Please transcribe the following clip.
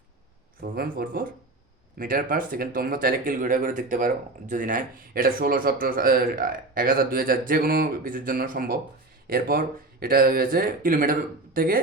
4.44 meter per second. তোমরা চাইলে calculator করে দেখতে পারো, যদি নাই। এটা 16, 17, 1000, 2000 যে কোনো কিছুর জন্য সম্ভব। এরপর এটা হয়েছে কিলোমিটার থেকে।